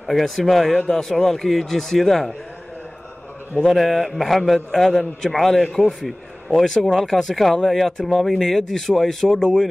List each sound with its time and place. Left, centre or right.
0.0 s a man's voice: centre
3.6 s a man's voice: centre
9.4 s speech: centre